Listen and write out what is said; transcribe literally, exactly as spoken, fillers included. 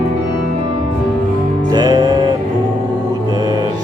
Де будеш?